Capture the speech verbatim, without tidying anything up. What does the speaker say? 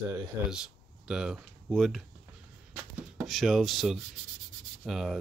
That it has the wood shelves, so uh,